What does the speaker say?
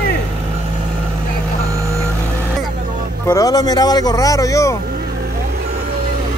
Pero yo lo miraba algo raro yo.